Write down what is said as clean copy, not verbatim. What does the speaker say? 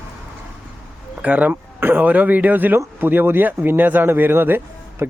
കാരണം ഓരോ വീഡിയോസിലും പുതിയ പുതിയ വിന്നേഴ്സാണ് വരുന്നത്. ഇപ്പോൾ.